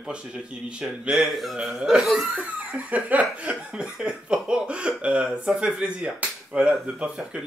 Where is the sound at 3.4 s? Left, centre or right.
Centre.